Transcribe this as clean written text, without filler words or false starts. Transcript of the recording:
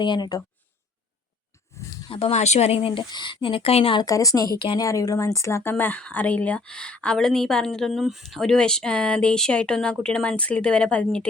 കേട്ടോ. അപ്പോൾ മാഷ് പറയുന്നുണ്ട്, നിനക്കതിന് ആൾക്കാരെ സ്നേഹിക്കാനേ അറിയുള്ളൂ, മനസ്സിലാക്കാൻ അറിയില്ല. അവൾ നീ പറഞ്ഞതൊന്നും ഒരു ദേഷ്യമായിട്ടൊന്നും ആ കുട്ടിയുടെ മനസ്സിൽ ഇതുവരെ പതിഞ്ഞിട്ടില്ല.